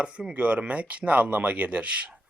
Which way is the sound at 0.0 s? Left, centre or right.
Centre.